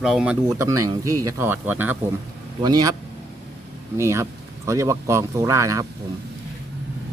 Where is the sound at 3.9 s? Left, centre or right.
Centre.